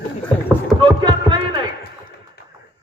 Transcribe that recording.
डोक्यात काही नाही.